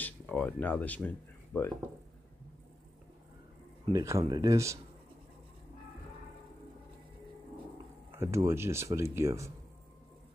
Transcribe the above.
Or acknowledgement, but when it comes to this, I do it just for the gift.